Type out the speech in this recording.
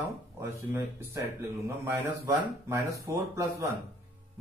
और इसे मैं इस साइड पे लिख लूंगा -1 -4 + 1।